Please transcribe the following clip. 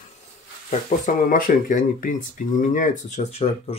Так, по самой машинке они, в принципе, не меняются. Сейчас человек тоже.